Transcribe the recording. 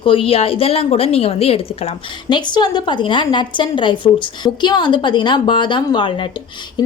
கொய்யா இதெல்லாம் கூட நீங்கள் வந்து எடுத்துக்கலாம். நெக்ஸ்ட் வந்து பார்த்தீங்கன்னா nuts and dry fruits. முக்கியமாக வந்து பார்த்தீங்கன்னா பாதாம், வால்நட்.